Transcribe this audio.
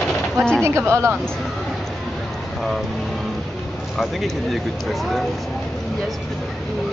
What do you think of Hollande? I think he could be a good president. Yes, but he